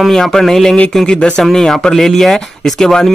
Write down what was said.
हम यहाँ पर नहीं लेंगे क्योंकि 10 हमने यहाँ पर ले लिया है। इसके बाद में।